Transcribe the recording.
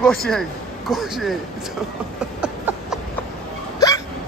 Gaucher, gaucher.